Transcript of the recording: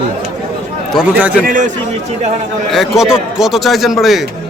কত চাইছেন? কত চাইছেন বাড়ে?